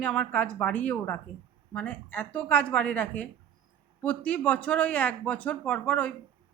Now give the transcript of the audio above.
আমার কাজ বাড়িয়েও রাখে, মানে এত কাজ বাড়িয়ে রাখে। প্রতি বছর ওই এক বছর পর পর ওই।